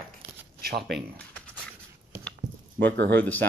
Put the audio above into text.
Chopping. Worker heard the sound.